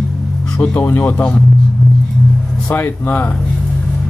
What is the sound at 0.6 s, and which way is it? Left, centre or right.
Speech, left.